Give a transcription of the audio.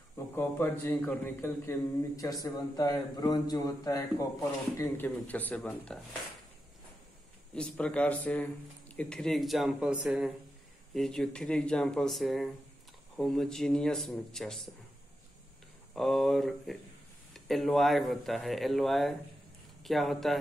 वो copper, zinc और निकल के मिक्सचर से बनता है। ब्रोंज जो होता है कॉपर और टिन के मिक्सचर से बनता है। इस प्रकार से ये थ्री एग्जाम्पल्स हैं। ये जो थ्री एग्जाम्पल्स हैं होमोजीनियस मिक्सचर्स है। और एलॉय होता है, एलॉय क्या होता है?